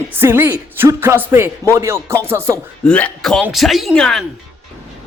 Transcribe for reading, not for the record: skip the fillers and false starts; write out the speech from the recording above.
ซีรีส์ชุดคอสเพลย์โมเดลของสะสมและของใช้งาน